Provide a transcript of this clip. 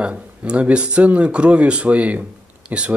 Но бесценную кровью Своею и